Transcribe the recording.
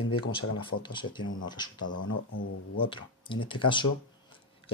De cómo se hagan las fotos se obtienen unos resultados u otros. En este caso,